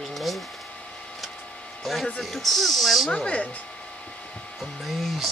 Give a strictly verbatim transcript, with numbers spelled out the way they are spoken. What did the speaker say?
Note. That is adorable. I love it. Amazing.